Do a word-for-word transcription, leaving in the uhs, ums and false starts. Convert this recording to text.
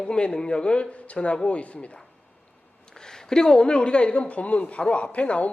복음의 능력을 전하고 있습니다. 그리고 오늘 우리가 읽은 본문 바로 앞에 나온